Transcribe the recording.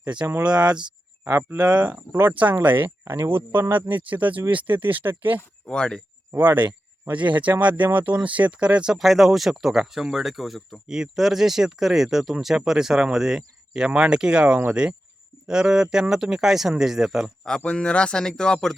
त्याच्यामुळं आज आपला प्लॉट चांगला आहे आणि उत्पन्नात निश्चितच 20 ते 30% वाढ आहे. वाढ आहे. म्हणजे ह्याच्या माध्यमातून शेतकऱ्याचा फायदा होऊ शकतो का? 100% होऊ शकतो. इतर जे शेतकरी आहेत तुमच्या परिसरामध्ये, या मांडकी गावामध्ये, तर त्यांना तुम्ही काय संदेश देताल? आपण रासायनिक तर वापरतो.